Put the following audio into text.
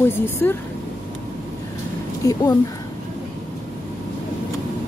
Козий сыр. И он.